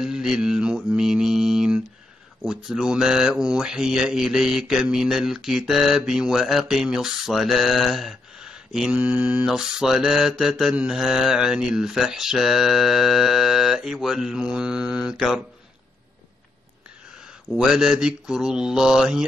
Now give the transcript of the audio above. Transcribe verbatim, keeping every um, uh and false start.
للمؤمنين. أتل ما أوحي إليك من الكتاب وأقم الصلاة إن الصلاة تنهى عن الفحشاء والمنكر ولذكر الله.